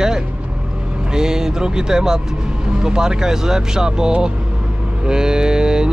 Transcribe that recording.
I drugi temat, koparka jest lepsza, bo